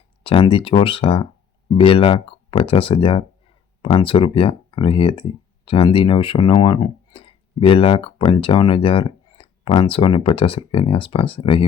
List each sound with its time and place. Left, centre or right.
0.2 s speech: centre